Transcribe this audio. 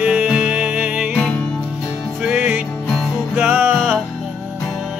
Faithful God.